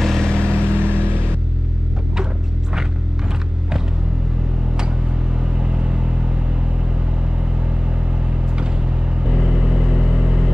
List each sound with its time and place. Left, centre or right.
0.0 s vehicle: centre
0.3 s vehicle: left
0.7 s vehicle: right
5.4 s vehicle: right
9.3 s vehicle: centre